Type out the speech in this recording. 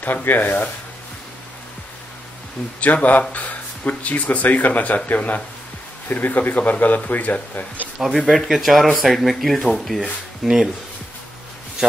थक गया यार। जब आप कुछ चीज़ को सही करना चाहते हो ना, फिर भी कभी कभार गलत हो ही जाता है। अभी बैठ के चारों साइड में कील ठोक दी है, नील।